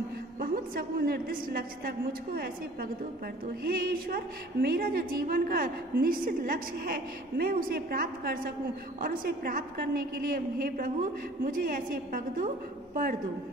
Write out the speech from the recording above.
पहुँच सकूँ निर्दिष्ट लक्ष्य तक, मुझको ऐसे पग दो पर दो। हे ईश्वर, मेरा जो जीवन का निश्चित लक्ष्य है मैं उसे प्राप्त कर सकूं और उसे प्राप्त करने के लिए हे प्रभु मुझे ऐसे पग दो पर दो।